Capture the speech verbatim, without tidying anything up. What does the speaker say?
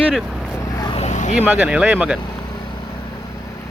ഈ ഒരു ഈ മകൻ, ഇളയ മകൻ.